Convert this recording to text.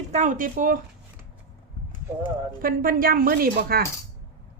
19ติปู เออ เพิ่นย้ำมื้อนี้บ่ค่ะ